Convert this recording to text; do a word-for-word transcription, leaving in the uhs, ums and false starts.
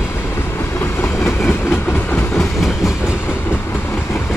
(no speech)